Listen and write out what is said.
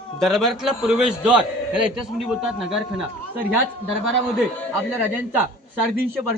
दरबारातला प्रवेशद्वार, याला इतिहासमध्ये बोलतात नगारखाना. तर ह्याच दरबारामध्ये आपल्या राजांचा 350.